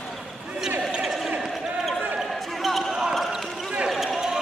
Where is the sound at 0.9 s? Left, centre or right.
Centre.